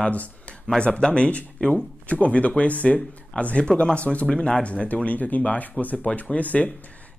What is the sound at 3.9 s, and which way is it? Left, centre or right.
Speech, left.